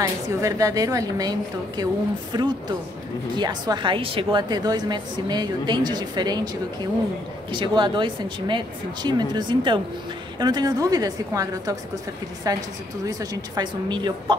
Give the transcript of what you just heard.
E o verdadeiro alimento, que um fruto que a sua raiz chegou até 2,5 metros tem de diferente do que um que chegou a 2 centímetros. Então, eu não tenho dúvidas que com agrotóxicos, fertilizantes e tudo isso a gente faz um milho.